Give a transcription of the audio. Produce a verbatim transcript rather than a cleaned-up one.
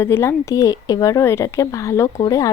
দিলাম, দিয়ে এবারও এটাকে ভালো করে।